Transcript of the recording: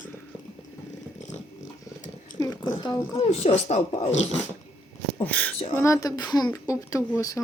Муркоталка. Ну, все, став паузу. О, все. Вона тебе обтугусила.